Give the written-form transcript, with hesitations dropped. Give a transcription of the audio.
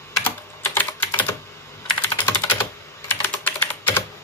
(no speech)